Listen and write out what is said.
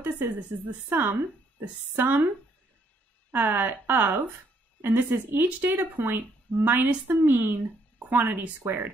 This is the sum of, and this is each data point minus the mean quantity squared.